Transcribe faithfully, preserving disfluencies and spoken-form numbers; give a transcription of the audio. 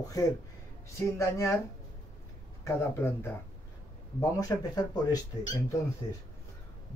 Coger sin dañar cada planta. Vamos a empezar por este. Entonces.